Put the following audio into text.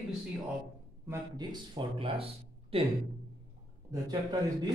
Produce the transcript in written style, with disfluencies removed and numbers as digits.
ABC of Mathematics for class 10. The chapter is